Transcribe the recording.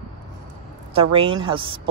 The rain has